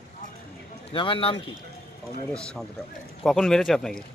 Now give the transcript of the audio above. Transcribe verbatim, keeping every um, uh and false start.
জামাইয়ের নাম কি? অমরেশ সাঁতরা। কখন মেরেছে আপনাকে?